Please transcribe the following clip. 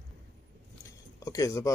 Ok, zobaczmy.